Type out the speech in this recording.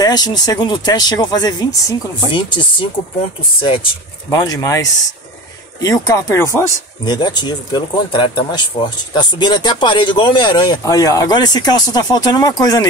Teste, no segundo teste chegou a fazer 25, não foi? 25,7. Bom demais. E o carro perdeu força? Negativo, pelo contrário, tá mais forte. Tá subindo até a parede, igual Homem-Aranha. Aí, ó, agora esse carro só tá faltando uma coisa nele.